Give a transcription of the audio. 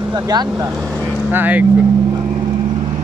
La pianta? Ah, ecco.